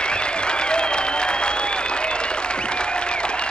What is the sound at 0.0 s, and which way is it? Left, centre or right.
Applause, left.